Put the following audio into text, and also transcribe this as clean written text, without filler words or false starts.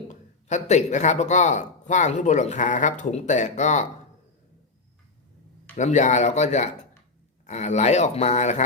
พลาสติกนะครับ แล้วก็ขว้างขึ้นบนหลังคาครับ ถุงแตกก็ น้ำยาเราก็จะ ไหลออกมานะครับ